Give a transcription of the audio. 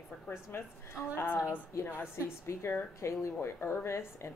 For Christmas. Oh, that's nice. You know, I see Speaker Kay Leroy Irvis and